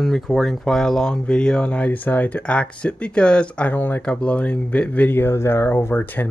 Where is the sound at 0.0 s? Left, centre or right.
Centre; by 4.0 s left.